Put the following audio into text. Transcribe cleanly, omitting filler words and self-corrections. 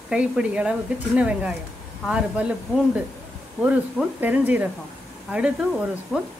கைப்பிடி அளவுக்கு சின்ன வெங்காயம், 6 பல்லு பூண்டு, 1 ஸ்பூன் பெருஞ்சீரகம், அடுத்து 1 ஸ்பூன்.